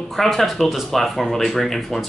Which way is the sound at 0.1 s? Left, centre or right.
Centre.